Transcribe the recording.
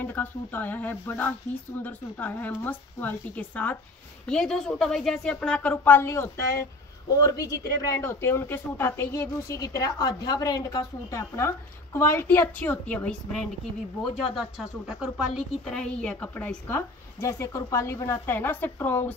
का सूट आया है, बड़ा ही सुंदर सूट आया है, मस्त क्वालिटी के साथ। ये जो सूट है भाई, जैसे अपना करुपाली होता है और भी जितने ब्रांड होते हैं उनके सूट आते हैं, ये भी उसी की तरह आध्या ब्रांड का सूट है अपना। क्वालिटी अच्छी होती है भाई इस ब्रांड की भी, बहुत ज्यादा अच्छा सूट है। करुपाली की तरह ही है कपड़ा इसका, जैसे करुपाली बनाता है ना स्ट्रॉन्ग।